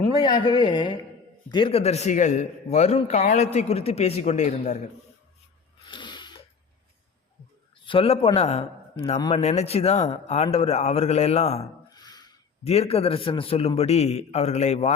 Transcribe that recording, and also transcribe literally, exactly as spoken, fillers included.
உண்மையாகவே தீர்க்கதரிசிகள் வரும் காலத்தை குறித்து பேசிக்கொண்டே இருந்தார்கள். சொல்லப்போனால் நம்ம நினச்சி தான் ஆண்டவர் அவர்களெல்லாம் தீர்க்க தரிசனம் சொல்லும்படி அவர்களை.